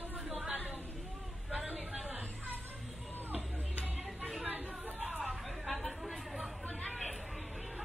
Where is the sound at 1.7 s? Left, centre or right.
Right.